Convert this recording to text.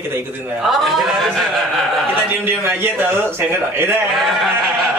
Kita ikutin lah. Oh. Kita diam-diam aja tahu senior. Ya udah.